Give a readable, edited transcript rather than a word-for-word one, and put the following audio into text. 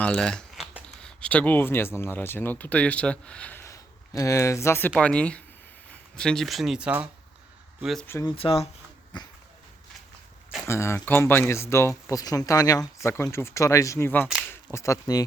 Ale szczegółów nie znam na razie. No tutaj jeszcze zasypani. Wszędzie pszenica. Tu jest pszenica. Kombajn jest do posprzątania. Zakończył wczoraj żniwa. Ostatni.